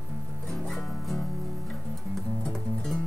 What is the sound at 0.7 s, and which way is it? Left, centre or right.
Music, centre.